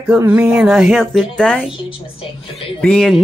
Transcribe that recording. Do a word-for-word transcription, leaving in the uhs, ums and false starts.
Recommend a healthy thing. Being.